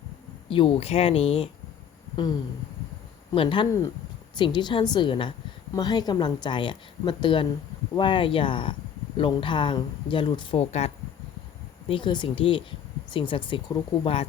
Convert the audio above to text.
อยู่แค่นี้ เหมือนท่านสิ่งที่ท่านสื่อนะ มาให้กำลังใจอะมาเตือนว่าอย่าหลงทาง อย่าหลุดโฟกัส นี่คือสิ่งที่สิ่งศักดิ์สิทธิ์ครูบา